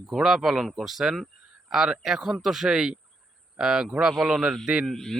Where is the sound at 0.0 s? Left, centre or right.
Centre.